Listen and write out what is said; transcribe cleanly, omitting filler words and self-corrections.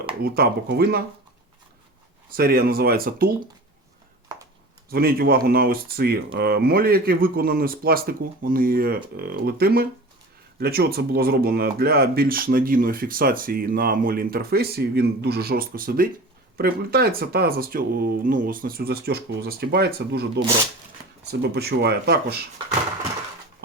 Лита боковина. Серія називається Tool. Зверніть увагу на ось ці молі, які виконані з пластику, вони литими. Для чого це було зроблено? Для більш надійної фіксації на молі інтерфейсі. Він дуже жорстко сидить, переплітається та ну, ось на цю застіжку застібається, дуже добре себе почуває. Також.